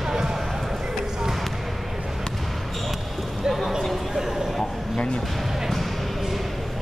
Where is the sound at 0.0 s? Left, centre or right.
Centre.